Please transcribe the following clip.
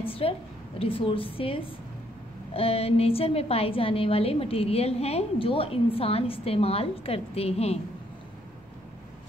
Natural resources nature में पाए जाने वाले मटेरियल हैं जो इंसान इस्तेमाल करते हैं।